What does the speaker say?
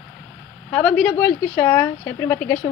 Habang binaboiled ko siya, syempre matigas yung